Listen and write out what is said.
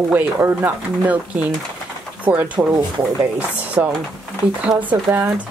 Away or not milking for a total of 4 days. So because of that,